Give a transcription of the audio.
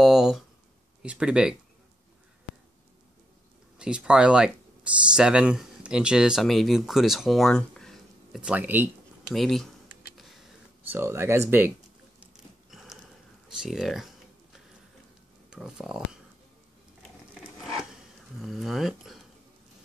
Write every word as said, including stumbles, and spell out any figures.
He's pretty big. He's probably like seven inches. I mean, if you include his horn, it's like eight, maybe. So that guy's big. See there. Profile. Alright.